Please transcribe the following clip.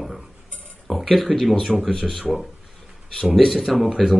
En quelque dimension que ce soit, sont nécessairement présentes.